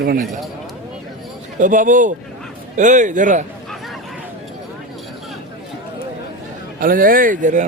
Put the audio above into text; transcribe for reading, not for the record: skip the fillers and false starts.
ఓ బాబు, ఏయ్ జర్రా అలా, ఏయ్ జర్రా.